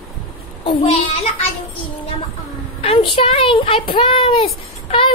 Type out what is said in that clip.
When are you eating them all? I'm trying, I promise. I